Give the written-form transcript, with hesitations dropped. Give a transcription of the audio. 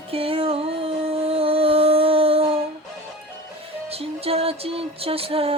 진짜 진짜.